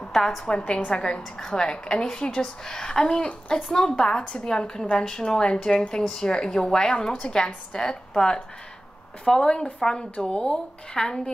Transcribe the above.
That's when things are going to click. And if you just, I mean, it's not bad to be unconventional and doing things your way. I'm not against it, but following the front door can be